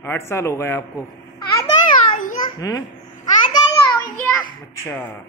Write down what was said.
8 साल हो गए आपको। अच्छा।